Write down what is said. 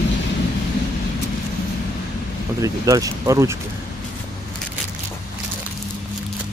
Смотрите, дальше по ручке.